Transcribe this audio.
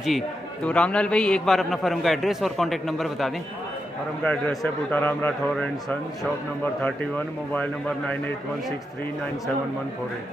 जी, तो रामलाल भाई एक बार अपना फर्म का एड्रेस और कॉन्टैक्ट नंबर बता दें। फर्म का एड्रेस है Butaram Rathore and son, shop number 31, mobile number 9816397148।